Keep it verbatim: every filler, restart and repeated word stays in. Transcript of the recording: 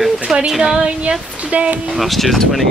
twenty-nine yesterday. Last year's twenty.